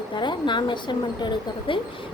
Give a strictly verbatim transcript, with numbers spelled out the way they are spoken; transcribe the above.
தரேன். நான் மெஷர்மெண்ட் எடுக்கிறது.